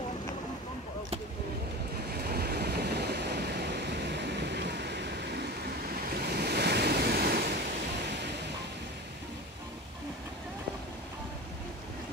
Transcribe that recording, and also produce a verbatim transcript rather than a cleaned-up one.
(no speech)